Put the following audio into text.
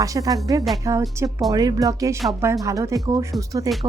পাশে থাকবে। দেখা হচ্ছে পরের ব্লকে। সবাই ভালো থেকো, সুস্থ থেকো।